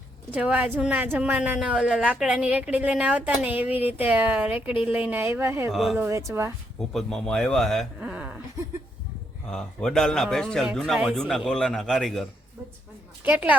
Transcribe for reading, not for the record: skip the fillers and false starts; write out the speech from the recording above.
જો આ જૂના જમાનાના ઓલા લાકડાની રેકડી લઈને આવતા ને એવી રીતે રેકડી લઈને આવ્યા હે ગોલો વેચવા. ભૂપત મામા આવ્યા હે. હા. હા, વડાલના સ્પેશિયલ જૂનામાં જૂના ગોલાના કારીગર. કેટલા?